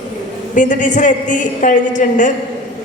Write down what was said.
Bindu teacher എത്തി കഴിഞ്ഞിട്ടുണ്ട്.